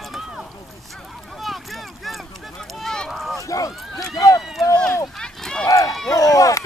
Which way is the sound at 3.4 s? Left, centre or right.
Left.